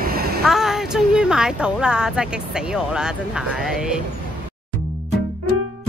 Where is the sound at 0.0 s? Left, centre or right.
Right.